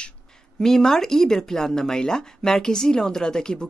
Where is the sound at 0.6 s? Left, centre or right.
Centre.